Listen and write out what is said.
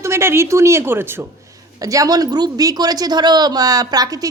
তুমি এটা ঋতু নিয়ে করেছো, যেমন গ্রুপ বি করেছে ধরো প্রাকৃতিক।